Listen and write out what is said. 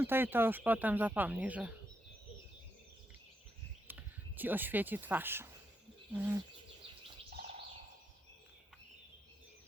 To już potem zapomnij, że ci oświeci twarz.